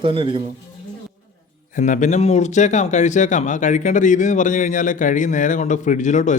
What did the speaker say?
തന്നെ ഇരിക്കുന്നു. എന്നാൽ പിന്നെ മുറിച്ചേക്കാം, കഴിച്ചേക്കാം. ആ കഴിക്കേണ്ട രീതി എന്ന് പറഞ്ഞു കഴിഞ്ഞാൽ കഴുകി നേരെ കൊണ്ട് ഫ്രിഡ്ജിലോട്ട്.